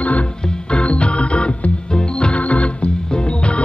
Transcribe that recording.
(no speech)